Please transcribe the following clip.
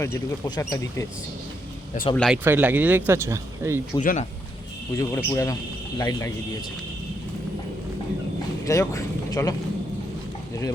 জেঠুকে প্রসাদটা দিতে এসেছি। সব লাইট ফাইট লাগিয়ে দিয়ে দেখতে পাচ্ছ, এই পুজো না, পুজো করে পুরো একদম লাইট লাগিয়ে দিয়েছে। যাই হোক চলো। জেঠু।